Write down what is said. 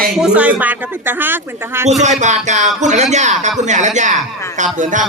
ผู้ซอยบาทก็เป็นตาฮัก เป็นตาฮัก ผู้ซอยบาทกับคุณอรัญญาครับ คุณแม่อรัญญาครับ เดินทาง